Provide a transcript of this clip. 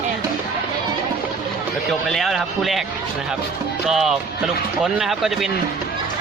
ก็จบไปแล้วนะครับคู่แรกนะครับ ก็สรุปผลนะครับก็จะเป็น